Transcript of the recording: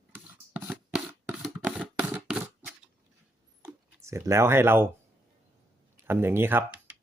เสร็จแล้วให้เรา ทำอย่างนี้ครับ